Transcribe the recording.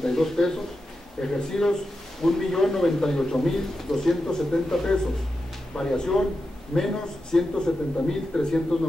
Pesos, ejercidos 1.098.270 pesos, variación menos 170.390.